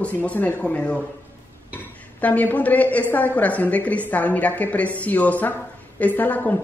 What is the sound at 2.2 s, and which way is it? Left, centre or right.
Speech, centre.